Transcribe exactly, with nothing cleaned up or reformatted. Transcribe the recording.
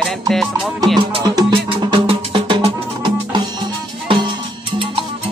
Diferentes movimientos.